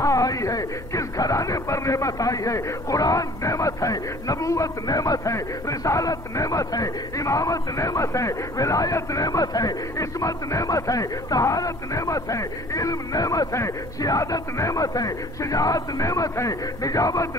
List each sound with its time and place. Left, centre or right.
0.0 s a man's voice: left